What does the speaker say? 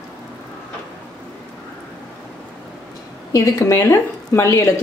இதுக்கு மேலே மல்லி இலை.